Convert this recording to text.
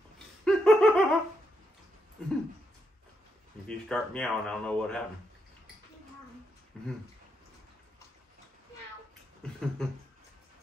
If you start meowing, I don't know what happened. Meow.